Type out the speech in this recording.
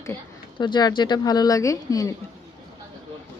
ওকে, তো যার যেটা ভালো লাগে নিয়ে নেবেন।